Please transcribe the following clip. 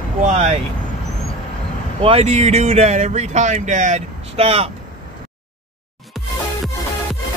Why? Why do you do that every time, Dad? Stop.